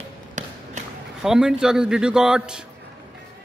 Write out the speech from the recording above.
How many chocolates did you got?